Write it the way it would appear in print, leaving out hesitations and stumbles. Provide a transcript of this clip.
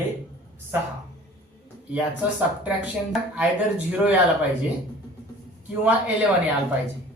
सहा. याचं subtraction either zero यायला पाहिजे किंवा 11 यायला पाहिजे.